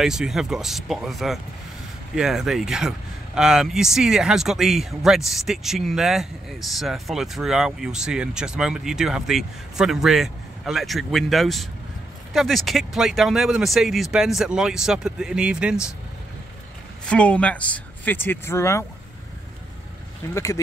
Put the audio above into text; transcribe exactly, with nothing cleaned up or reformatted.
So you have got a spot of, uh, yeah, there you go. Um, you see it has got the red stitching there. It's uh, followed throughout. You'll see in just a moment. You do have the front and rear electric windows. You have this kick plate down there with a Mercedes-Benz that lights up at the, in the evenings. Floor mats fitted throughout. And look at the